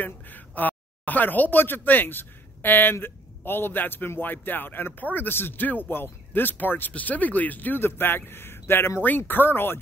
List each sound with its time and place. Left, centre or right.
0.0 s speech: left
9.0 s speech: left